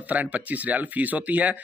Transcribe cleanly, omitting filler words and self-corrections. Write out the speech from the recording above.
And 25 riyal fees होती है।